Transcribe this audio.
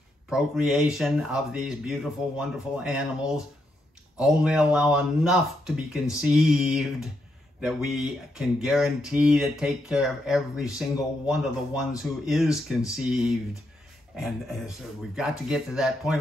Procreation of these beautiful, wonderful animals. Only allow enough to be conceived that we can guarantee to take care of every single one of the ones who is conceived. And we've got to get to that point.